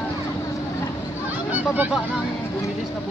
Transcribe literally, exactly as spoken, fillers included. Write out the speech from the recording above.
Ang pababa ng bumilis na.